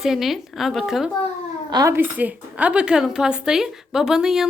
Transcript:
Senin. Al bakalım. Abisi. Al bakalım pastayı. Babanın yanına.